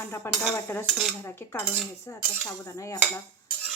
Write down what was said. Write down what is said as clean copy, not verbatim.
पांढरा पांढरा वाटायला सुरू झाला की काढून घ्यायचं. आता साबुदाणा आपला.